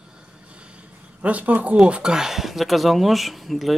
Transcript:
Распаковка. Заказал нож для